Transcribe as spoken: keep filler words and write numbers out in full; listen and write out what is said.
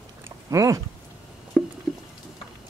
うん。